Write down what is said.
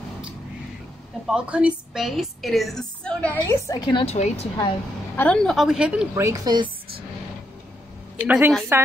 The balcony space, it is so nice. I cannot wait to have, I don't know, are we having breakfast? I think.